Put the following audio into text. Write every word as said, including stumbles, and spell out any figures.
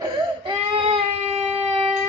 (no speech)